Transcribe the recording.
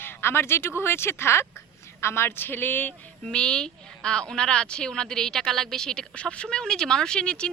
আমার যেটুকু হয়েছে থাক, আমার ছেলে মেয়ে ওনারা আছে, ওনাদের এই টাকা লাগবে সেই টাকা, সবসময় উনি যে মানুষের নিয়ে চিন্তা।